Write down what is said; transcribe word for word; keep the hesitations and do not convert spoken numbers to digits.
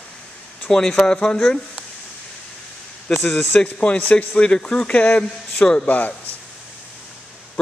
twenty-five hundred. This is a six point six liter crew cab short box.